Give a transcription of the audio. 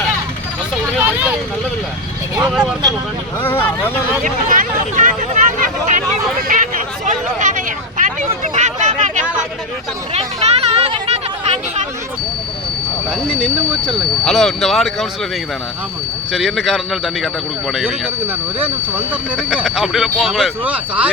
வந்தா உடனே மறிக்காதீங்க, நல்லதில்ல. தண்ணி நின்று போச்சு இல்லைங்க. ஹலோ, இந்த வார்டு கவுன்சிலர் நீங்க தானே? ஆமாங்க. சரி, என்ன காரணம்னாலும் தண்ணி கரெக்டாக கொடுக்க மாட்டேங்கிறீங்க? இருங்க, நான் ஒரே நிமிஷம் வந்துடுறேன், இருங்க. அப்படிலாம் போகக்கூடாது. சார்.